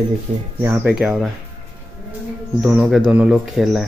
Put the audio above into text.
देखिए यहाँ पे क्या हो रहा है, दोनों के दोनों लोग खेल रहे हैं।